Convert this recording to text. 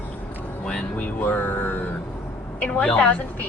When we were in 1,000 feet.